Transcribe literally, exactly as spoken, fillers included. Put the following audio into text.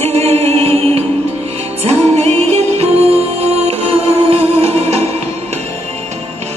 贈你一半。